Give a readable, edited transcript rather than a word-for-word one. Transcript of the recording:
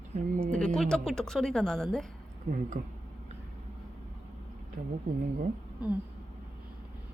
잘 되게 먹어요. 꿀떡꿀떡 소리가 나는데? 그러니까. 다 먹고 있는 거야? 응.